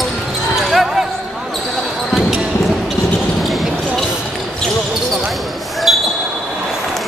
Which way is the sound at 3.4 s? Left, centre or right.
Centre.